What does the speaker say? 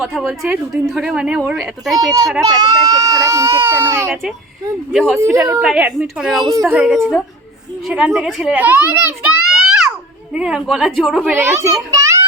কথা বলছে দুদিন ধরে, মানে ওর এতটাই পেট খারাপ, এতটাই পেট খারাপ, ইনফেকশন হয়ে গেছে যে হসপিটালে প্রায় অ্যাডমিট করার অবস্থা হয়ে গেছিলো। সেখান থেকে ছেলের এত সুন্দর দুষ্টুমিটা দেখে গলার জোরও বেড়ে গেছে।